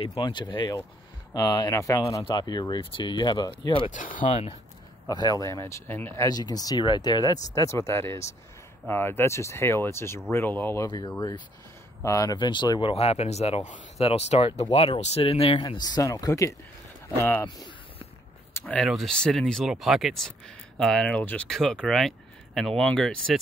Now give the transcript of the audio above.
A bunch of hail, and I found it on top of your roof too. You have a ton of hail damage, and as you can see right there, that's what that is. That's just hail. It's just riddled all over your roof. And eventually what'll happen is that'll start, the water will sit in there and the sun will cook it. It'll just sit in these little pockets, and it'll just cook, right? And the longer it sits